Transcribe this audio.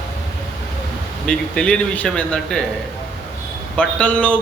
మీకు తెలియని విషయం ఏంటంటే బట్టల్లో.